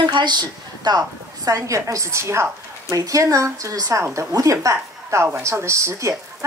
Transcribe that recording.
开始到3月27号，每天呢就是下午的5点半到晚上的10点。